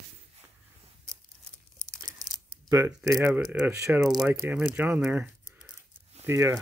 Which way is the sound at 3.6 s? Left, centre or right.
Right.